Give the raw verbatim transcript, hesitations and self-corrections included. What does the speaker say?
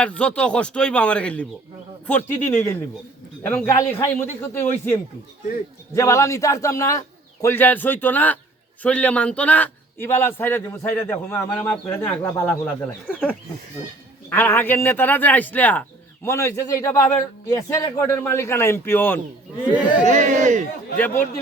যত কষ্ট হইব আমার গেলিব, প্রতিদিনই গেলিব এবং গালি খাই মধ্যে কত হইছি এমপি যে বালা নিতে পারতাম না, কলজায় সইতো না, শরীরে মানতো না, ইবালা সাইরা দিব, সাইরা দেখো মা আমার মাফ করে দেন, আগলা বালা খোলা দিলাই। আর আগের নেতারা যে আসলে মনে হয়েছে যে এটা বাবের এসে রেকর্ডের মালিকানা এমপি হন, যে ভোট।